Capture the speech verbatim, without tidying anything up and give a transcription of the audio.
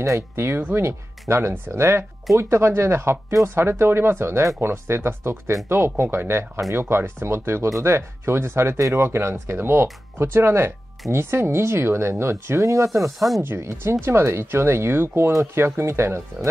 ないっていう風になるんですよね。こういった感じでね、発表されておりますよね。このステータス特典と、今回ね、あの、よくある質問ということで表示されているわけなんですけども、こちらね、にせんにじゅうよねんのじゅうにがつのさんじゅういちにちまで一応ね、有効の規約みたいなんですよね。